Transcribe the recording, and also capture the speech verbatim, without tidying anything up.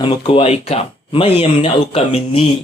നമുക്ക് വായിക്കാം. മൻ യംനഉക മിന്നി.